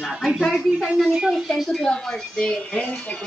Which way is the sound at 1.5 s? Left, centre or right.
Centre.